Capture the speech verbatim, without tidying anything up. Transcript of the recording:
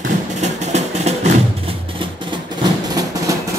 (no speech)